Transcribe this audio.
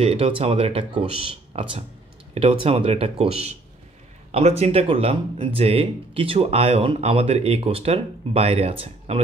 এটা হচ্ছে আমাদের একটা কোষ। আচ্ছা, এটা হচ্ছে আমাদের একটা কোষ। আমরা চিন্তা করলাম যে কিছু আয়ন আমাদের এই কোষটার বাইরে আছে। আমরা